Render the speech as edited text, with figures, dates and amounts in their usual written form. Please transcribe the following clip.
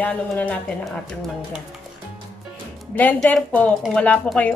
Ano muna natin ang ating mangga. Blender po, kung wala po kayo.